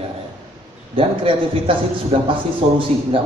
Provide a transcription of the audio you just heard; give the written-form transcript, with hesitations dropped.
Dan kreativitas itu sudah pasti solusi, nggak.